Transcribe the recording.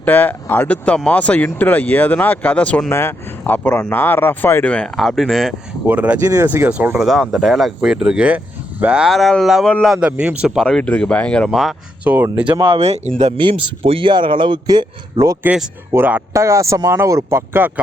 அடுத்த மாதம் இன்டர்வியூவில் ஏதுனா கதை சொன்னேன், அப்புறம் நான் ரஃப் ஆகிடுவேன் அப்படின்னு ஒரு ரஜினி ரசிகர் சொல்கிறதா அந்த டயலாக் போயிட்டுருக்கு. வேற லெவலில் அந்த மீம்ஸ் பரவிட்டுருக்கு பயங்கரமாக. ஸோ நிஜமாகவே இந்த மீம்ஸ் பொய்யாகிற அளவுக்கு லோகேஷ் ஒரு அட்டகாசமான ஒரு பக்கா.